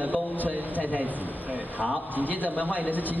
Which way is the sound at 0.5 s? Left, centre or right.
Right.